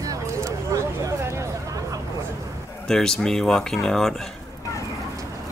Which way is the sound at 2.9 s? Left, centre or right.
Centre.